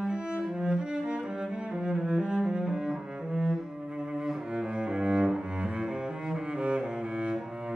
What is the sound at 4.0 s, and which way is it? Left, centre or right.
Cello, right.